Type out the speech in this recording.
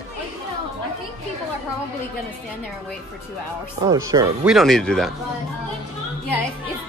Well, you know, I think people are probably going to stand there and wait for 2 hours. Oh, sure. We don't need to do that. But yeah, if